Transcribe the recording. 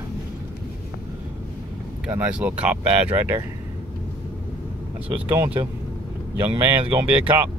Got a nice little cop badge right there. That's what it's going to. Young man's going to be a cop.